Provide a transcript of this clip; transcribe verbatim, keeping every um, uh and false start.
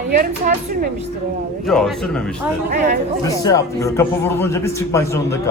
Yarım saat sürmemiştir herhalde. Yok, sürmemişti. Evet, Biz şey yaptık, böyle kapı vurulunca biz çıkmak zorunda kaldık.